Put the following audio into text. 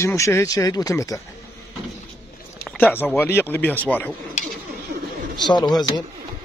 المشاهد شاهد وتمتع. تاع زوالي يقضي بها صوالحو، صالوها زين.